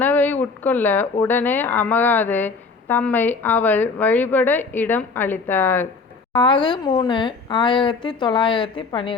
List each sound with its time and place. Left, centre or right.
0.0 s speech: centre
6.3 s speech: centre